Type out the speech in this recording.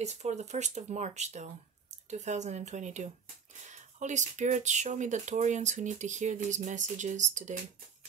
It's for the 1st of March, though, 2022. Holy Spirit, show me the Taurians who need to hear these messages today.